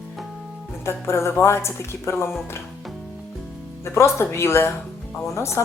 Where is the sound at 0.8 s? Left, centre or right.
Left.